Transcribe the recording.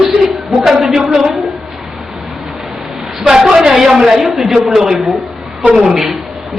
Bukan 70 ribu. Sepatutnya yang Melayu 70 ribu pengundi.